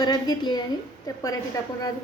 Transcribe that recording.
परात घेतली आणि त्या पराठीत आपण.